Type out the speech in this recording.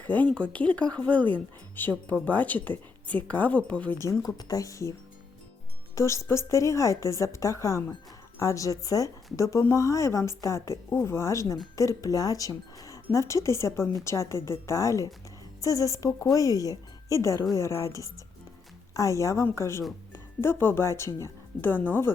Тихенько кілька хвилин, щоб побачити цікаву поведінку птахів. Тож спостерігайте за птахами, адже це допомагає вам стати уважним, терплячим, навчитися помічати деталі. Це заспокоює і дарує радість. А я вам кажу до побачення, до нових.